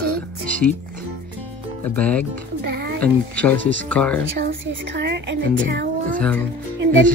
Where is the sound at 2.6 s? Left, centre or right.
Right.